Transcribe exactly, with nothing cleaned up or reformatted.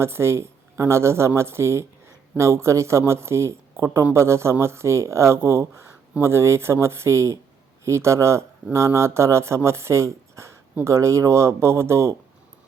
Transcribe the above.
ಸಮಸ್ಯೆ, ಹಣದ ಸಮಸ್ಯೆ, ನೌಕರಿ ಸಮಸ್ಯೆ, ಕುಟುಂಬದ ಸಮಸ್ಯೆ ಹಾಗೂ ಮದುವೆ ಸಮಸ್ಯೆ, ಈ ಥರ ನಾನಾ ಥರ ಸಮಸ್ಯೆಗಳಿರಬಹುದು.